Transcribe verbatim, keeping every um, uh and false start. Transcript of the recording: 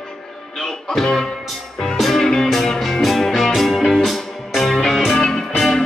No.